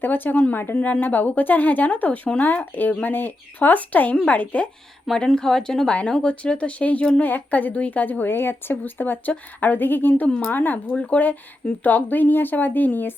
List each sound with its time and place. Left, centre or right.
0.0 s speech: left
0.5 s a woman's voice: left
0.8 s speech: left
5.1 s speech: centre
5.9 s speech: left
8.8 s speech: left
10.2 s speech: left
10.5 s speech: left
10.9 s speech: left
11.8 s speech: left